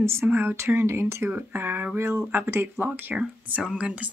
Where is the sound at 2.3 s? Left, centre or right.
Right.